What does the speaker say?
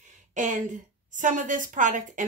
And some of this product, and